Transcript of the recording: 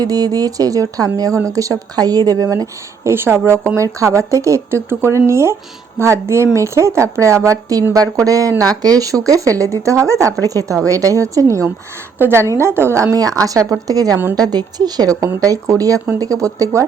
দিয়ে দিয়েছে। এই যে ওর ঠাম্মি এখন ওকে সব খাইয়ে দেবে, মানে এই সব রকমের খাবার থেকে একটু একটু করে নিয়ে ভাত দিয়ে মেখে তারপরে আবার তিনবার করে নাকে শুকে ফেলে দিতে হবে, তারপরে খেতে হবে, এটাই হচ্ছে নিয়ম। তো জানি না, তো আমি আসার পর থেকে যেমনটা দেখছি সেরকমটাই করি এখন থেকে প্রত্যেকবার।